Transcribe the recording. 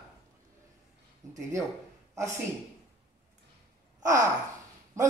Entendeu? Assim. Ah, mas